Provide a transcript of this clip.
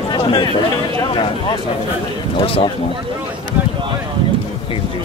No, sophomore.